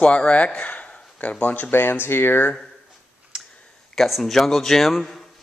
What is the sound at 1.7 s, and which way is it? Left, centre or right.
Speech, left.